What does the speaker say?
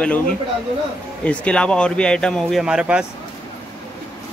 होगी। इसके अलावा और भी आइटम होगी हमारे पास।